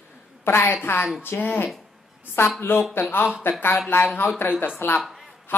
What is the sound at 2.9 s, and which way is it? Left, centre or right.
Speech, left.